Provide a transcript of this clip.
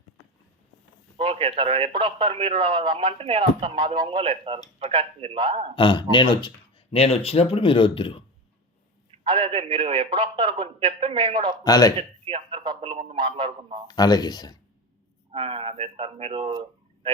Okay sir, ఎప్పుడు వస్తారు మీరు? రమ్మంటే నేను వస్తాను. మాది ఒంగోలే సార్, ప్రకాశం జిల్లా. నేను వచ్చినప్పుడు మీరు వద్దురు. అదే అదే, మీరు ఎప్పుడు వస్తారు కొంచెం చెప్తే మేము కూడా వస్తాం. అలాగే. చర్చికి అందరు పెద్దల ముందు మాట్లాడుకుందాం. అలాగే సార్. అదే సార్, మీరు.